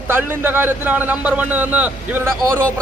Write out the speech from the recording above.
തള്ളിന്റെ കാര്യത്തിലാണ് നമ്പർ 1 എന്ന് ഇവരുടെ ഓരോ.